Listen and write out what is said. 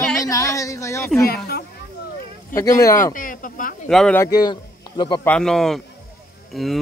Homenaje, digo yo. Es que mira, la verdad que los papás no.